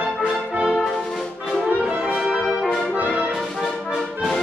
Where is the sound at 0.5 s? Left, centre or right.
Right.